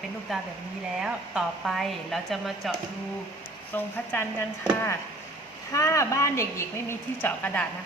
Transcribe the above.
เป็นรูปดาวแบบนี้แล้ว ต่อไปเราจะมาเจาะรูตรงพระจันทร์กันค่ะ ถ้าบ้านเด็กๆไม่มีที่เจาะกระดาษนะ